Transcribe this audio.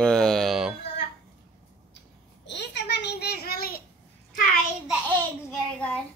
Wow. The Easter Bunny didn't really hide the eggs very good.